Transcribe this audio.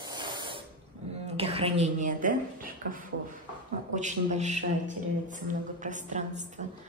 Для хранения, да, шкафов. Очень большая, теряется много пространства.